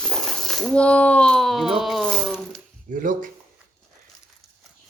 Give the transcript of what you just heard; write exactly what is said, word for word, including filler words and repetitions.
Whoa. You look.